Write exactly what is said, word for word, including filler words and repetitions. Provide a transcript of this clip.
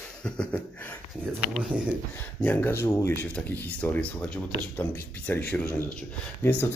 Ja w ogóle nie, nie angażuję się w takie historie, słuchajcie, bo też tam pisali się różne rzeczy. Więc to